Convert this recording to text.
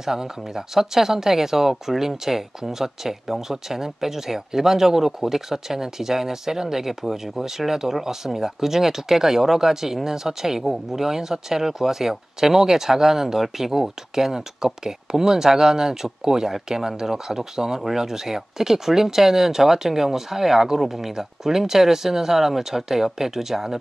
이상은 갑니다. 서체 선택에서 굴림체, 궁서체, 명소체는 빼주세요. 일반적으로 고딕 서체는 디자인을 세련되게 보여주고 신뢰도를 얻습니다. 그 중에 두께가 여러 가지 있는 서체이고 무료인 서체를 구하세요. 제목의 자가는 넓히고 두께는 두껍게, 본문 자가는 좁고 얇게 만들어 가독성을 올려주세요. 특히 굴림체는 저 같은 경우 사회 악으로 봅니다. 굴림체를 쓰는 사람을 절대 옆에 두지 않을